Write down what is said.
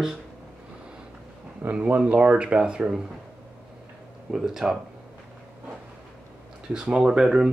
And one large bathroom with a tub. Two smaller bedrooms.